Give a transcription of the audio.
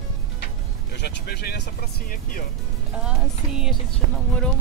Eu já te beijei nessa pracinha aqui, ó. Ah, sim, a gente já namorou.